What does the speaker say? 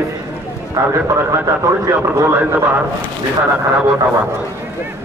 Target पर रखना चाहता हूँ, यहाँ पर गोल लाइन से बाहर निशाना खराब होता हुआ।